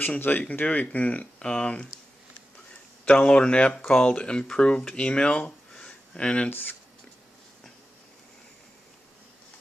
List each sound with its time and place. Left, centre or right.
0.3 s speech: left
1.4 s speech: centre
3.1 s speech: left
5.9 s a sound: left
6.5 s speech: left